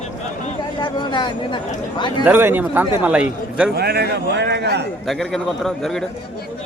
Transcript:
జరుగు నీ తంతే మళ్ళీ జరుగు, దగ్గరికి ఎందుకు వస్తారు? జరుగుడు.